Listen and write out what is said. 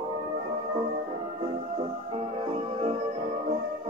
(no speech)